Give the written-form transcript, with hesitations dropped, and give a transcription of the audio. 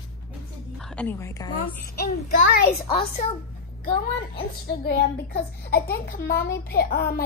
Anyway, guys. Mom, and guys, also go on Instagram because I think Mommy put on my.